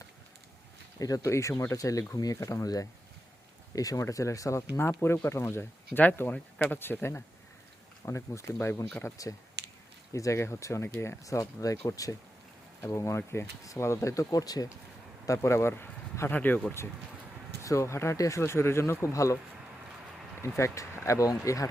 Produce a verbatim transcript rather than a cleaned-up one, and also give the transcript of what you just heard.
এটা তো এই সময়টা চাইলে ঘুমিয়ে কাটানো যায়, এই সময়টা চাইলে সালাত না পড়েও কাটানো যায়। যায় তো অনেকে কাটাচ্ছে, তাই না? অনেক মুসলিম ভাই বোন কাটাচ্ছে। এই জায়গায় হচ্ছে অনেকে সালাত আদায় করছে এবং অনেকে সালাত আদায় তো করছে, তারপর আবার হাঁটাহাঁটিও করছে। সো হাঁটাহাঁটি আসলে শরীরের জন্য খুব ভালো ইনফ্যাক্ট, এবং এই হাঁটা।